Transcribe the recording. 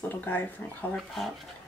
Little guy from ColourPop.